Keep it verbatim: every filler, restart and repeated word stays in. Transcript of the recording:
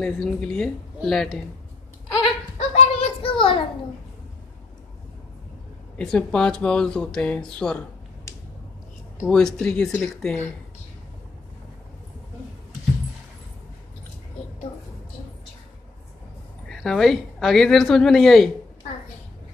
के लिए लैटिन। पहले मुझको बोलन दो। इसमें पांच वावल्स होते हैं, स्वर, वो इस तरीके से लिखते हैं। एक दो तीन चार। है ना भाई? आगे देर समझ में नहीं आई? आ गए।